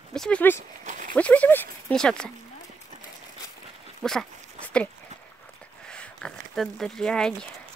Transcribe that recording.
Бусь, бусь, бусь. Бусь, бусь, бусь. Несется. Буса, смотри. Как-то дрянь.